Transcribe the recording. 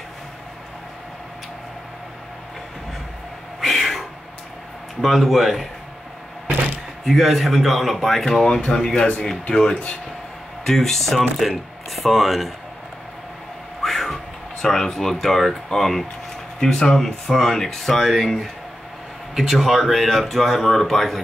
By the way, if you guys haven't gotten on a bike in a long time, you guys need to do it. Do something fun. Sorry, that was a little dark. Do something fun, exciting. Get your heart rate up. Do I haven't rode a bike like